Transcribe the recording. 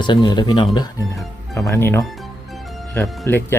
เสนอแล้วพี่น้องเด้อนี่นะครับ ประมาณนี้เนาะ ครับเล็กใหญ่